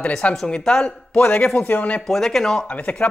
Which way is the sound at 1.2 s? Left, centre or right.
Left.